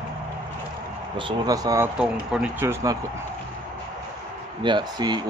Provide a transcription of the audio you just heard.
Basura sa atong furnitures nako. Nya si.